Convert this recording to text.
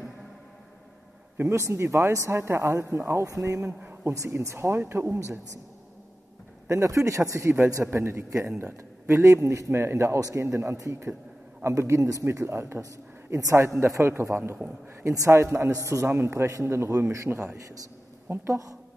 Wir müssen die Weisheit der Alten aufnehmen und sie ins Heute umsetzen. Denn natürlich hat sich die Welt seit Benedikt geändert. Wir leben nicht mehr in der ausgehenden Antike, am Beginn des Mittelalters, in Zeiten der Völkerwanderung, in Zeiten eines zusammenbrechenden römischen Reiches. Und doch.